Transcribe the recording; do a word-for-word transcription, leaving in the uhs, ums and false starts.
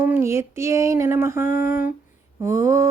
యత్యై నమః. ఓం.